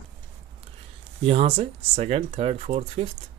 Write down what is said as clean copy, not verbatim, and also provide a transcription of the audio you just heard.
यहाँ से second, third, fourth, fifth.